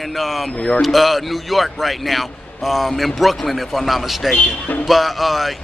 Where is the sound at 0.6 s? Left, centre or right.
Left.